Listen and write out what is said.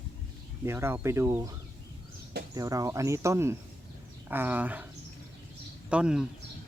เดี๋ยวเราไปดู เดี๋ยวเราอันนี้ต้น